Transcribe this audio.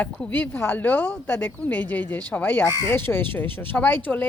খুবই ভালো। তা দেখুন এই যে সবাই আসে, এসো এসো এসো, সবাই চলে।